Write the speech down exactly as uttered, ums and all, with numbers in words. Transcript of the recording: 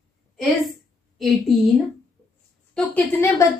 is eighteen, तो कितने।